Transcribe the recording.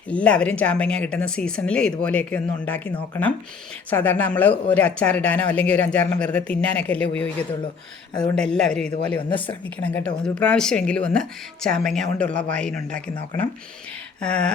എല്ലാവരും ചാമ്പങ്ങ കിട്ടുന്ന സീസണിൽ ഇതുപോലെയൊക്കെ ഒന്ന് ഉണ്ടാക്കി നോക്കണം. സാധാരണ നമ്മൾ ഒരു അച്ചാറിടാനോ അല്ലെങ്കിൽ ഒരു അഞ്ചാറെണ്ണം വെറുതെ തിന്നാനൊക്കെ അല്ലേ ഉപയോഗിക്കത്തുള്ളൂ. അതുകൊണ്ട് എല്ലാവരും ഇതുപോലെ ഒന്ന് ശ്രമിക്കണം കേട്ടോ. ഒരു പ്രാവശ്യമെങ്കിലും ഒന്ന് ചാമ്പങ്ങ കൊണ്ടുള്ള വൈൻ ഉണ്ടാക്കി നോക്കണം.